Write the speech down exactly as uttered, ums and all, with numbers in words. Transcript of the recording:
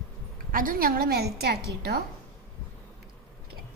അതും ഞങ്ങൾ മെൽറ്റ് ആക്കിട്ടോ.